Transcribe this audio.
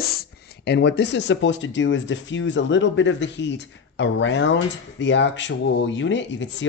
And what this is supposed to do is diffuse a little bit of the heat around the actual unit. You can see